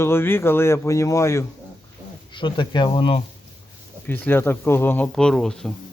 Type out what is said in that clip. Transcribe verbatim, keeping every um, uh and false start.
Чоловік, але я розумію, що таке воно після такого опоросу.